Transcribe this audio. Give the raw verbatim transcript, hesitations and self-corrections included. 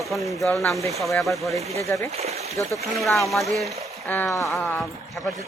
যখন জল নামবে, সবাই আবার ঘরে ফিরে যাবে। যতক্ষণ ওরা আমাদের আহ, আহ, হেফাজত।